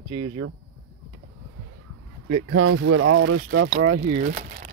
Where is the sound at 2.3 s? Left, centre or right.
Right.